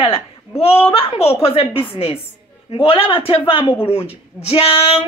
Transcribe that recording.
Bw'oba ng'okoze bizinesi ng'olaba tevaamu bulungi, jangu.